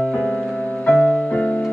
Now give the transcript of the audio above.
(no speech)